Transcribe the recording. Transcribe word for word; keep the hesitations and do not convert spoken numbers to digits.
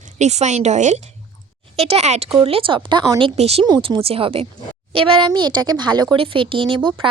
Refined oil. এটা add করলে চপটা অনেক বেশি মুচমুচে হবে। এবার আমি এটাকে ভালো করে ফেটিয়ে নেব। প্রায়।